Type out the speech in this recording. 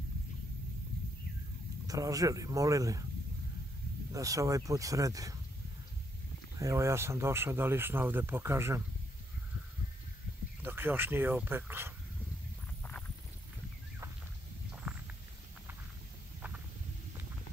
Tražili, molili da se ovaj put sredi. Evo ja sam došao da lično ovde pokažem dok još nije opeklo.